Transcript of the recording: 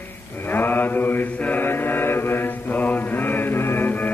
Raduj se, nevesto Nineve.